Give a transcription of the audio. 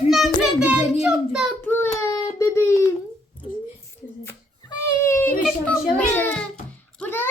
Büyük oluyor, bir deneyelim. Çok tatlı bebeğim. Ay, Yavaş yavaş yavaş yavaş. Burada.